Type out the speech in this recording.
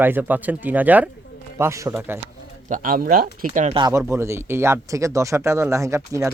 প্রাইসে পাচ্ছেন 3500 টাকায়। তো আমরা ঠিকানাটা আবার বলে দিই, এই 8 থেকে 10 হাজার টাকা লেহেঙ্গার 3000।